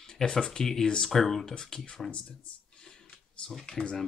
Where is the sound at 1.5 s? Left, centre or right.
Centre.